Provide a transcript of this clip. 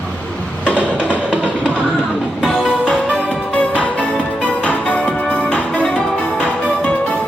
(no speech)